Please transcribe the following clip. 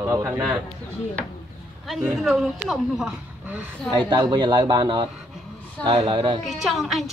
មកខាងណា អញលោកភ្នំនោះ ហើយទៅវិញឥឡូវបានអត់ទៅឥឡូវទៅ គេចង់អញ។